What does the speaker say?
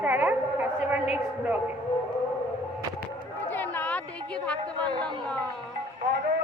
তারা আসছে এবার নেক্সট ব্লগে। যে না দেখিয়ে থাকতে পারলাম না।